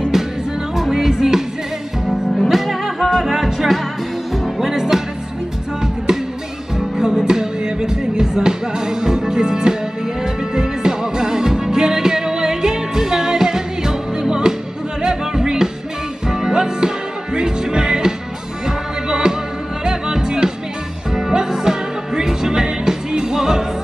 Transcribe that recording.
Isn't always easy, no matter how hard I try. When I started sweet talking to me, come and tell me everything is alright. Kiss and tell me everything is alright. Can I get away again tonight? And the only one who could ever reach me was the son of a preacher man. The only boy who could ever teach me was the son of a preacher man. He was.